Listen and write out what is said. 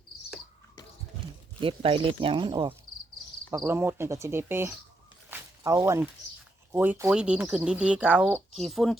เล็บใบเล็บหยังมันออก บักละมุดนี่ก็สิได้ไป เอาอัน โกยโกยดินขึ้นดีๆก็เอาขี้ฝุ่น